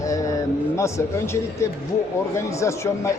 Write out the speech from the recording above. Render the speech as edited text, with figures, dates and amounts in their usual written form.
Nasıl? Öncelikle bu organizasyonla